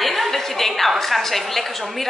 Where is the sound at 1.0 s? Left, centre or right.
Centre.